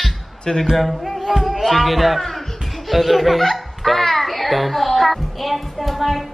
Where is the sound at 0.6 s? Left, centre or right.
Centre.